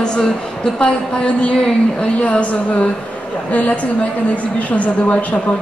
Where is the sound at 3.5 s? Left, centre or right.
Left.